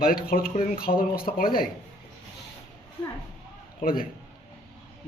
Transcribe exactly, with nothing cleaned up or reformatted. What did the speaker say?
Budget খরচ করে এরকম খাওয়া দাওয়ার ব্যবস্থা করা যায়? হ্যাঁ। করা যায়।